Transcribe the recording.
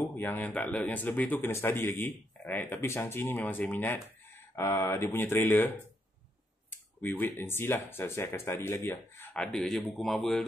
Yang selebih tu kena study lagi. Alright, tapi Shang-Chi ni memang saya minat. Dia punya trailer. We wait and see lah. Saya akan study lagi lah. Ada je buku Marvel.